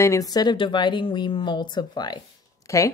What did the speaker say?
And instead of dividing, we multiply, okay?